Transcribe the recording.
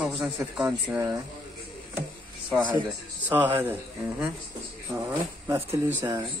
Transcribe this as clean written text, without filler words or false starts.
Soxursan setkanın içinə. Sahədə. Sahədə. Hı. Aha, məftilirsən.